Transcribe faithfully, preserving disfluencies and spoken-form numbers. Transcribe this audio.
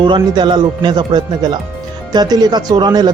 चोरांनी त्याला लुटण्याचा प्रयत्न केला. त्यातील एका चोराने.